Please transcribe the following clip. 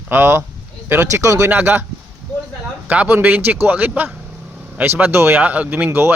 Oo. Pero chikon ko inaga. Kahapon, bigin check ko agad pa. Ay, Sabado ya, ag Domingo, wa